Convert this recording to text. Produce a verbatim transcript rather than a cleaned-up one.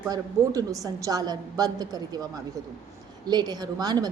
પર બોટનું સંચાલન બંધ કરી દેવામાં આવ્યું હતું. લેટે હનુમાન.